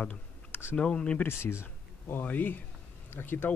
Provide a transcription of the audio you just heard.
Senão nem precisa. Ó, aí, aqui tá o